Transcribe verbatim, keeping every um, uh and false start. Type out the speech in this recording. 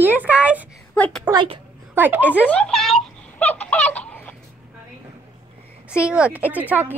This, guys? Like, like, like, is this? See, look, it's a talkie.